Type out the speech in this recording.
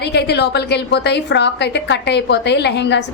అయితే లోపలికి వెళ్ళిపోతాయి, ఫ్రాక్ అయితే కట్ అయిపోతాయి, లెహెంగాస్.